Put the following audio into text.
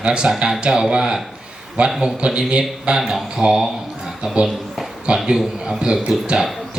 รักษาการเจ้าอาวาสวัดมงคลนิมิตรบ้านหนองค้องตำบลขอนยุงอำเภอกุดจับ